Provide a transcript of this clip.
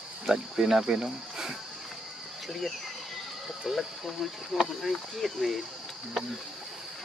ដាច់ពេលណាពេលនោះ ឆ្លៀតបុគ្គលិកផងឆ្លៀតខ្លួនឯងទៀតមែន។